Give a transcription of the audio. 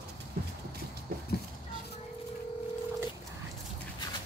Okay, guys.